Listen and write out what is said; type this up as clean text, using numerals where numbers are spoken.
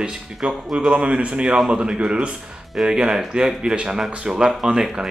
Değişiklik yok. Uygulama menüsünün yer almadığını görüyoruz. Genellikle bileşenler, kısa yollar ana ekrana.